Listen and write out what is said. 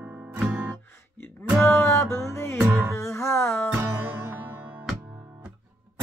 You know I believe in how.